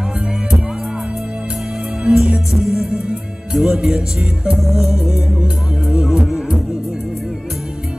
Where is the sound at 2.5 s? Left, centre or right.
Centre.